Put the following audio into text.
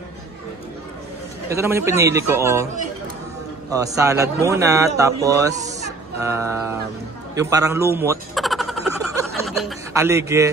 Ito naman yung pinili ko, oh. Oh, salad muna, tapos yung parang lumot. Alige.